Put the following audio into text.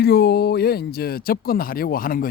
불교에 이제 접근하려고 하는.